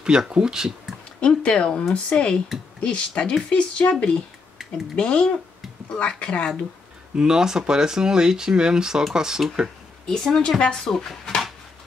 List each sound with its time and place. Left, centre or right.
0.0 s speech: centre
1.2 s speech: centre
4.9 s speech: left
7.2 s speech: centre
10.0 s a woman's voice: centre